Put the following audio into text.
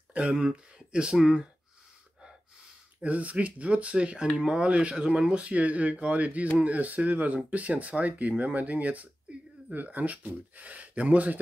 Ist ein, es riecht würzig, animalisch. Also man muss hier gerade diesen Silver so ein bisschen Zeit geben, wenn man den jetzt ansprüht. Der muss sich